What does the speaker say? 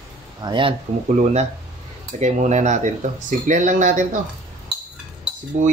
Ayan, kumukulo na. Lagay muna natin to. Simplehan lang natin to. Sibuyas.